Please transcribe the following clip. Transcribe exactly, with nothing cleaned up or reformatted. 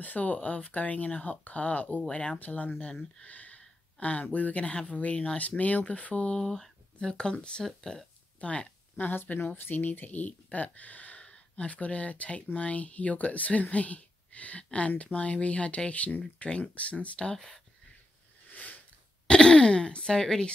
The thought of going in a hot car all the way down to London. Um, we were gonna have a really nice meal before the concert, but like my husband obviously needs to eat, but I've got to take my yogurts with me and my rehydration drinks and stuff. So it really